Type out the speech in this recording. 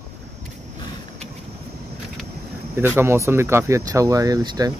इधर का मौसम भी काफ़ी अच्छा हुआ है इस टाइम।